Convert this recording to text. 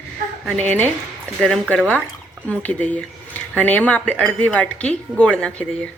અને એને ગરમ કરવા મૂકી દઈએ અને એમાં આપણે અડધી વાટકી ગોળ નાખી દઈએ.